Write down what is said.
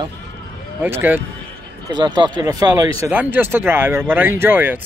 That's good. Because I talked to the fellow, he said, I'm just a driver, but I enjoy it.